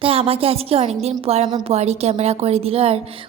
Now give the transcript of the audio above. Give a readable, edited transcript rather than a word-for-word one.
তাই আমাকে আজকে অনেকদিন পর আমার বরই ক্যামেরা করে দিল আর।